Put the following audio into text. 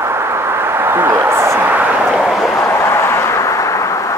Yes.